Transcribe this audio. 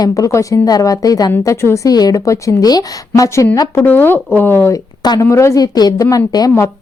టెంపుల్కి వచ్చిన తర్వాత ఇదంతా చూసి ఏడుపు వచ్చింది. మా చిన్నప్పుడు కనుమ రోజు ఈ తీర్థం అంటే మొత్తం.